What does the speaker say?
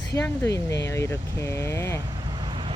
수양도 있네요. 이렇게.